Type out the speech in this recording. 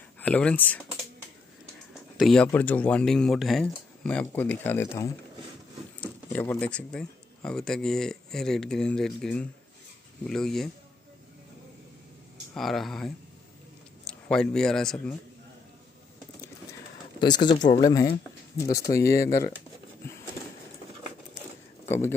Hello friends, तो यहाँ पर जो वार्निंग मोड है मैं आपको दिखा देता हूँ। यहाँ पर देख सकते हैं अभी तक ये red green red green blue ये आ रहा है, वाइट भी आ रहा है सब में। तो इसका जो प्रॉब्लम है दोस्तों, ये अगर कभी।